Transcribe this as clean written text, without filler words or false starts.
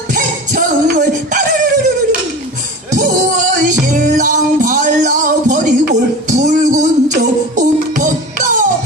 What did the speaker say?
백청을 따르르르르 부원 신랑 발라버리고 붉은 저 엎었다.